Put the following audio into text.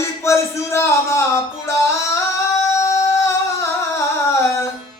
परशुरामा पुढा.